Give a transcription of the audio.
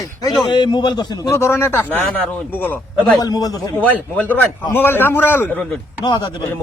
এই যে এই মোবাইল ধরছেন। কোনো ধরনের টাচ না না রোন। বুগল। মোবাইল ধরছেন। মোবাইল ধরবেন। মোবাইল দাম হুরা আলুন। রোন রোন। 9000 দেবেন।